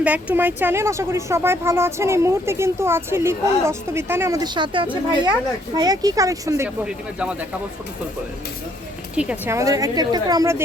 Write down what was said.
Back to my channel. আশা করি সবাই ভালো আছেন। এই মুহূর্তে কিন্তু আছি লিখন বস্ত্রবিতানে, আমাদের সাথে আছে ভাইয়া। ভাইয়া, কি কালেকশন দেখবো? রেডিমেড জামা দেখাবো ছোট ছোট করে। ঠিক আছে, আমাদের একটা একটা করে আমরা।